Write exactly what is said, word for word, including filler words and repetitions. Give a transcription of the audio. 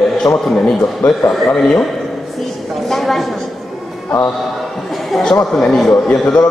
Somos tus nenicos. ¿Dónde está? ¿No ha venido? Sí, está en el baño. Ah, somos tus nenicos. Y entre todos los